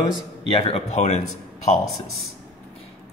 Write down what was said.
You have your opponent's pulses.